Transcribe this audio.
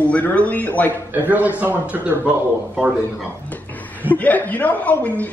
Literally, like, it feels like someone took their butthole and farted in your mouth. Yeah, you know how when